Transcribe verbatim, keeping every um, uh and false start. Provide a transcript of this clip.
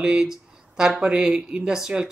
তারপরে ইন্ডাস্ট্রিয়াল।